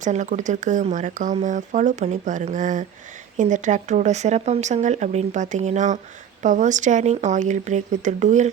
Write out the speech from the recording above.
கொடுத்துருக்கு. மறக்காமல் ஃபாலோ பண்ணி பாருங்கள். இந்த டிராக்டரோட சிறப்பம்சங்கள் அப்படின்னு பார்த்தீங்கன்னா, power steering, oil brake with dual.